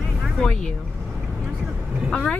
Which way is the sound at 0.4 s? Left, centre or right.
Centre.